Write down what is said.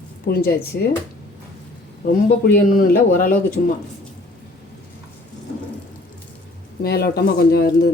புழிஞ்சாச்சு. ரொம்ப புழியணும்னு இல்லை, ஓரளவுக்கு சும்மா மேலோட்டமாக கொஞ்சம் இருந்தது.